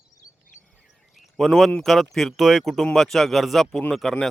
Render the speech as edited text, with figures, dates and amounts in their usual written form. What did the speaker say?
वनवन करत फिरतोय कुटुंबाच्या गरजा पूर्ण करण्यासाठी.